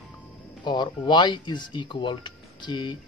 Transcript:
or y is equal to